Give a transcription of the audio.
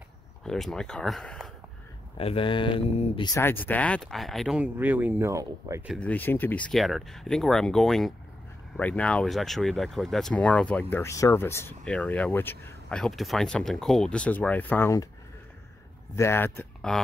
There's my car. And then besides that, I don't really know. Like, they seem to be scattered. I think where I'm going right now is actually like that's more of like their service area, which I hope to find something cool. This is where I found that